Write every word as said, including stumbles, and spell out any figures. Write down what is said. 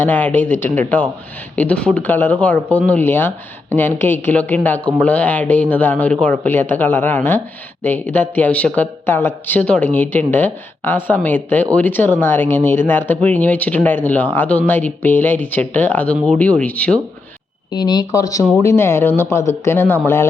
Add ചെയ്തിട്ടുണ്ട് കേട്ടോ. ഇത് ഫുഡ് കളർ കുഴപ്പമൊന്നുമില്ല, ഞാൻ കേക്കിലൊക്കെ ഉണ്ടാക്കുമ്പോൾ ആഡ് ചെയ്യുന്നതാണ്, ഒരു കുഴപ്പമില്ലാത്ത കളറാണ്. ദേ ഇത് അത്യാവശ്യമൊക്കെ തിളച്ച് തുടങ്ങിയിട്ടുണ്ട്. ആ സമയത്ത് ഒരു ചെറുനാരങ്ങ നീര് നേരത്തെ പിഴിഞ്ഞ് വെച്ചിട്ടുണ്ടായിരുന്നല്ലോ, അതൊന്ന് അരിപ്പയിൽ അരിച്ചിട്ട് അതും കൂടി ഒഴിച്ചു. ഇനി കുറച്ചും കൂടി നേരം ഒന്ന് പതുക്കനെ നമ്മൾ.